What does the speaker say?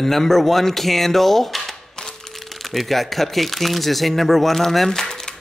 Number one candle. We've got cupcake things that say number one on them.